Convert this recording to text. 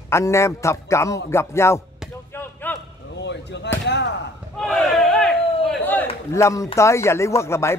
Anh em thập cẩm gặp nhau. Lâm Tới và Lý Quốc là 7.